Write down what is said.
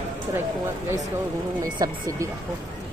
Try ko nga guys kung may subsidy ako.